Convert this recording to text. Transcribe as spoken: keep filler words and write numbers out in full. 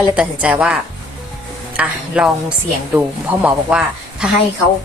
เลยตัดสินใจว่า อ่ะ ลองเสี่ยงดู เพราะหมอบอกว่าถ้าให้เขา